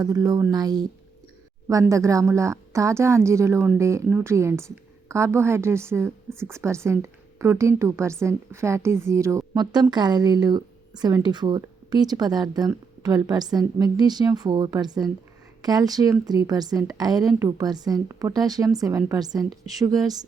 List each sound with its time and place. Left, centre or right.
0.0 s a woman's voice: centre